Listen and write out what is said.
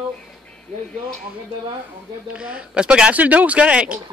Let's go, on regarde devant, on regarde devant. Ben, c'est pas grave, sur le dos, c'est correct.